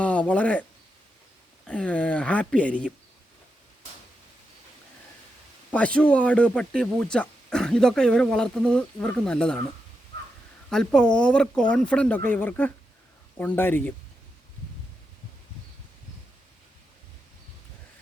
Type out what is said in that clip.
വളരെ ഹാപ്പി ആയിരിക്കും. പശു, ആട്, പട്ടി, പൂച്ച ഇതൊക്കെ ഇവർ വളർത്തുന്നത് ഇവർക്ക് നല്ലതാണ്. അല്പം ഓവർ കോൺഫിഡൻ്റ് ഒക്കെ ഇവർക്ക് ഉണ്ടായിരിക്കും.